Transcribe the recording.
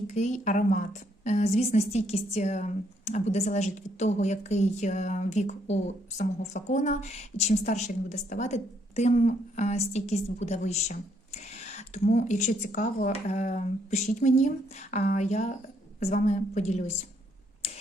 Стійкий аромат. Звісно, стійкість буде залежати від того, який вік у самого флакона. Чим старше він буде ставати, тим стійкість буде вища. Тому, якщо цікаво, пишіть мені, а я з вами поділюсь.